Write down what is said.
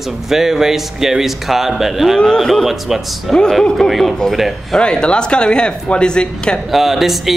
It's a very, very scary card, but I don't know what's going on over there. Alright, the last card that we have, what is it, Cap? This